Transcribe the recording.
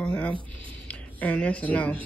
And it's a no.